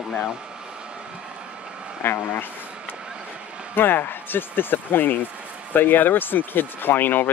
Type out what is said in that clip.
Now. I don't know. It's just disappointing. But yeah, there were some kids playing over